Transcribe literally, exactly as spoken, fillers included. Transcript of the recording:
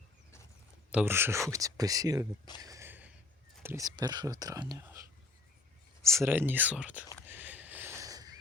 Добре, що хоч посіяли. тридцять першого травня аж. Середній сорт.